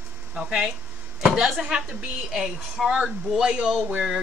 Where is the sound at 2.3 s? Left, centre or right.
Centre.